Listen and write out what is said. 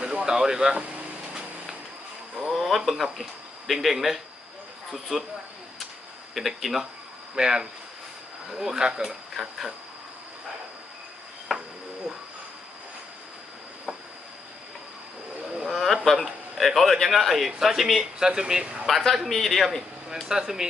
เป็นลูกเต๋าดีกว่า โอ้ยเบิ่งครับนี่เด้งๆเลย สุดๆ เป็นตะกินเนาะ แมน โอ้คักกันนะ คักคัก โอ้ เขาเอิ้นหยังนะไอ้ซาชิมิ ซาซิมิ ปลาซาชิมิดีครับนี่ มันซาซิมิ